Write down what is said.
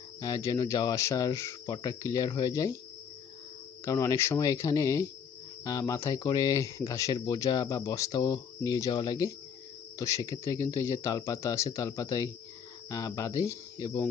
যেন যাওয়া আসার পথটা ক্লিয়ার হয়ে যায়। কারণ অনেক সময় এখানে মাথায় করে ঘাসের বোঝা বা বস্তাও নিয়ে যাওয়া লাগে। তো সেক্ষেত্রে কিন্তু এই যে তালপাতা আছে, তালপাতায় বাঁধে এবং।